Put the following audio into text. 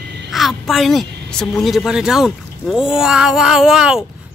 Apa ini? Sembunyi di balik daun. Wow, wow, wow.